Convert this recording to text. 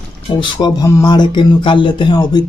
उसको अब हम मार के निकाल लेते हैं। अभी।